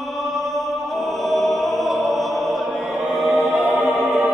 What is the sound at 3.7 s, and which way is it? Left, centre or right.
Music, centre.